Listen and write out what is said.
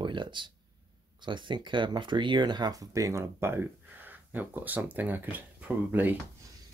Toilets. Because I think after a year and a half of being on a boat, I've got something I could probably